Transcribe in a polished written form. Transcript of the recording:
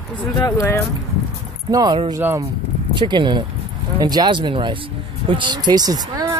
Isn't that lamb? No, there's chicken in it. And jasmine rice, which tastes.